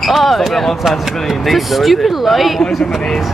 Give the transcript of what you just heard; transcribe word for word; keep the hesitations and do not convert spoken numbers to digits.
Oh, it's not been a long time since you've been on your knees, It's a stupid light. On my knees.